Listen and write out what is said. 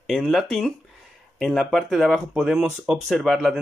En latín. En la parte de abajo podemos observar la